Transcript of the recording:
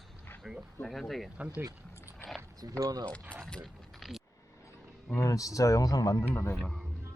아닌가? 현택이. 현택. 진표는 없어요. 오늘은 진짜 영상 만든다 내가.